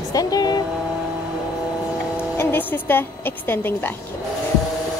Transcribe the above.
Extender. And this is the extending back.